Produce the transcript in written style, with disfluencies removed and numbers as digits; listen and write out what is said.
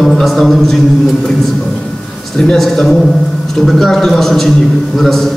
Основным жизненным принципам, стремясь к тому, чтобы каждый ваш ученик вырос.